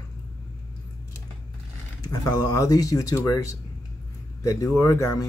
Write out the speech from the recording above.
I follow all these YouTubers that do origami.